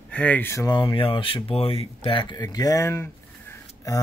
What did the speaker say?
Hey, shalom, y'all. It's your boy back again.